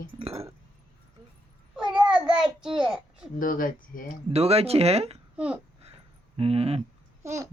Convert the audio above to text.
दोघाची है. दोघाची है. हम्म.